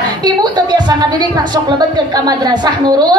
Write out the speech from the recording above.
Ibu teu tiasa ngadidik sok lebetkeun ka madrasah Nurul.